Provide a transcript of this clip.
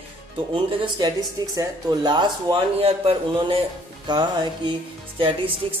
तो उनका जो स्टैटिस्टिक्स है, तो लास्ट 1 ईयर पर उन्होंने कहा है कि स्टैटिस्टिक्स।